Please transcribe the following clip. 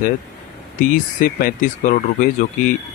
है 30 से 35 करोड़ रुपए, जो कि।